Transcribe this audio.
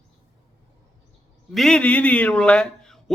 ഈ രീതിയിലുള്ള.